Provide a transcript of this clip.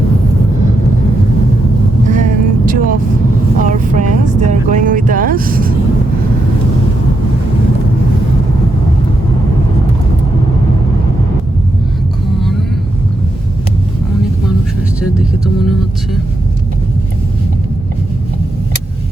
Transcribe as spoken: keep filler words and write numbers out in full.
And two of our friends, they are going with us. এখন অনেক মানুষ আসছে দেখে তো মনে হচ্ছে।